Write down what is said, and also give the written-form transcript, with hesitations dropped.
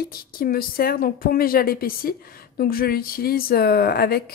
Qui me sert donc pour mes gels épaissis. Donc je l'utilise avec